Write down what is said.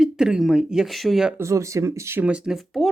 Підтримай, якщо я зовсім з чимось не впораюся.